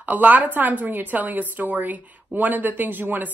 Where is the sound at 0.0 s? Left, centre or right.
Right.